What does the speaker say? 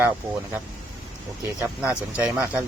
9 Pro นะครับ โอเคครับ น่าสนใจมากครับ